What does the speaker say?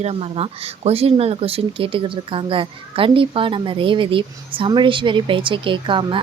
மாதிரி தான் கொஷின் மேலே கொஷின் கேட்டுக்கிட்டு இருக்காங்க. கண்டிப்பாக நம்ம ரேவதி சாமுண்டீஸ்வரி பேச்சை கேட்காம.